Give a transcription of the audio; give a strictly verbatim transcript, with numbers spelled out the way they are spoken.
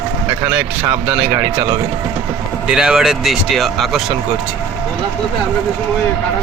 এখানে একটু সাবধানে গাড়ি চালাবেন, ড্রাইভারের দৃষ্টি আকর্ষণ করছি। আমরা।